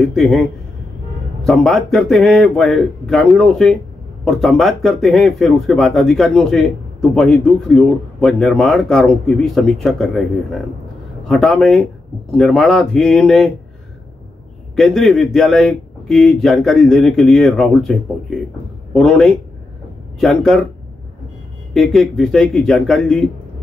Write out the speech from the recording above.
लेते हैं, संवाद करते हैं वह ग्रामीणों से और संवाद करते हैं फिर उसके बाद अधिकारियों से, तो वहीं दूसरी ओर वह निर्माण कार्यों की भी समीक्षा कर रहे हैं। हटा में निर्माणाधीन केंद्रीय विद्यालय की जानकारी लेने के लिए राहुल सिंह पहुंचे। उन्होंने जानकर एक एक विषय की जानकारी ली।